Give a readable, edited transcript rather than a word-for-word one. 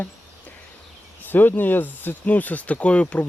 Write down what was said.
Сьогодні я зіткнувся з такою проблемою.